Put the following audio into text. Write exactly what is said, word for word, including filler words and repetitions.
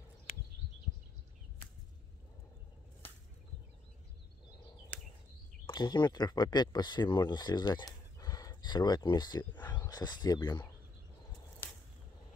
Сантиметров по пять, по семь можно срезать, срывать вместе со стеблем.